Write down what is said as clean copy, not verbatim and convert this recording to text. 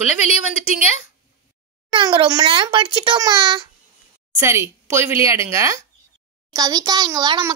வெளியே வந்துட்டீங்க? நாங்க ரொம்ப நேரம் படிச்சிட்டோமா. சரி, போய் விளையாடுங்க. கவிதா, இங்க வா, நம்ம.